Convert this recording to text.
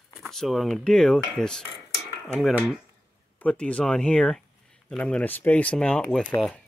So what I'm going to do is I'm going to put these on here, and I'm going to space them out with a